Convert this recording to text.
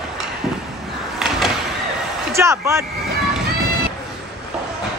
Good job, bud.